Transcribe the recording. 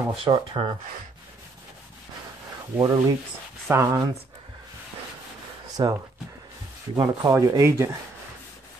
Or short term. Water leaks, signs. So you're going to call your agent.